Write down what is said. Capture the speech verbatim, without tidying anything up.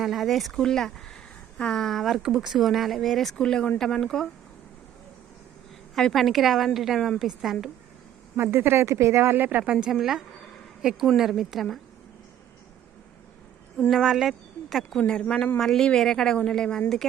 అదే స్కూల్లో work books కొనాలి. వేరే స్కూల్లో కొంటామనుకో, అవి పనికిరావని రిటర్న్ పంపిస్తారు. మధ్యతరగతి పేదవాళ్ళే ప్రపంచంలో ఎక్కువ ఉన్నారు మిత్రమా, ఉన్నవాళ్ళే తక్కువ ఉన్నారు. మనం మళ్ళీ వేరే కాడ కొనలేము, అందుకే.